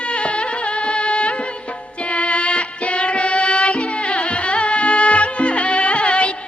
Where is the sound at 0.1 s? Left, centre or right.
Left.